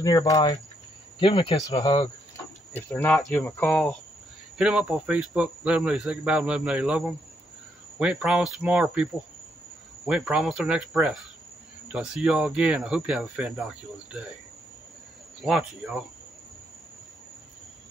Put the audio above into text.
Nearby, give them a kiss and a hug. If they're not, give them a call. Hit them up on Facebook. Let them know you think about them. Let them know you love them. We ain't promised tomorrow, people. We ain't promised our next breath. Till I see y'all again, I hope you have a fandoculous day. It's Launchy, y'all.